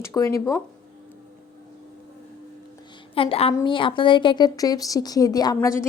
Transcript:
করে নিব। অ্যান্ড আমি আপনাদেরকে একটা ট্রিপস শিখিয়ে দিই। আমরা যদি